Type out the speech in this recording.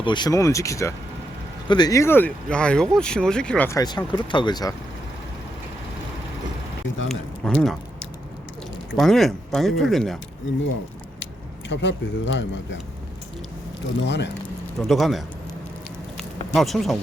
도 신호는 지키자. 근데 이거, 야, 요거 신호 지키라 카이 참 그렇다, 그자. 괜찮네. 맛있나? 빵이 틀리네. 이거 뭐 찹쌀 비슷하게 맞지? 쫀득하네. 쫀득하네. 나 춘사.